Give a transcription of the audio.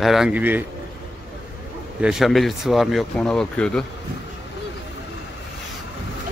Herhangi bir yaşam belirtisi var mı yok mu ona bakıyordu.